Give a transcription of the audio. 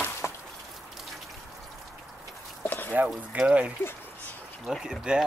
That was good. Look at that.